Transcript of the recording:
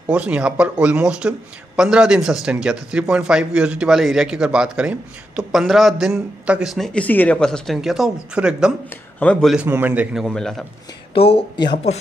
और यहाँ पर ऑलमोस्ट 15 दिन सस्टेन किया था। 3.5 USDT वाले एरिया की अगर बात करें तो 15 दिन तक इसने इसी एरिया पर सस्टेन किया था और फिर एकदम हमें बुलिश मूवमेंट देखने को मिला था। तो यहाँ पर।